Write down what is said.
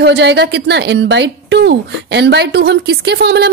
हो जाएगा कितना, n/2। n/2 हम किसके फॉर्मूला